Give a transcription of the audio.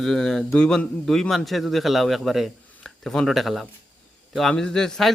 দুই মানষে যদি খেলাও একবারে, তে 15 টেকা লাভ। তো আমি যদি চাইর